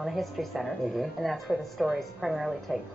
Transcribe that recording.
History Center, and that's where the stories primarily take